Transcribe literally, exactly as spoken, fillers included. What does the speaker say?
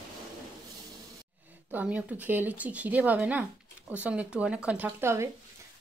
তো আমি একটু খেয়ে নিচ্ছি, খিদে পাবে না, ওর সঙ্গে একটু অনেকক্ষণ থাকতে হবে।